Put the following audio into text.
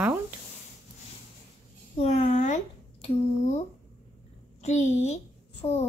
Count. 1, 2, 3, 4.